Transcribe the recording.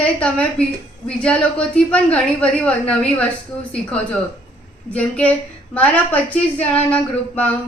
તમે બીજા લોકોથી પણ ઘણી બધી નવી વસ્તુ શીખો છો. જેમ કે મારા 25 જણાના ગ્રુપમાં.